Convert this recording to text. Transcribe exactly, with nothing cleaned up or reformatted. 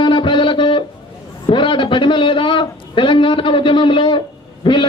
ప్రజలకు పోరాట పటిమ లేదా? తెలంగాణ ఉద్యమంలో వీళ్ళ